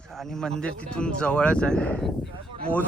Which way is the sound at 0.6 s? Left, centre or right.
Centre.